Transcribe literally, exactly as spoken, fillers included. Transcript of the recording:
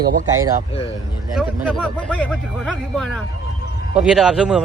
ก็บ่ไกลดอก เออ เรียนขึ้นมา แต่ว่า นี่ก็บ่ไกล พระเอกมันจะขอทางถือบ่นะ บ่ผิดดอกครับซุมื้อ